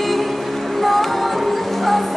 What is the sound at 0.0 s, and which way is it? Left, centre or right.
Music, centre.